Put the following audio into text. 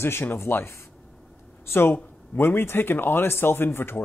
Of life. So when we take an honest self-inventory,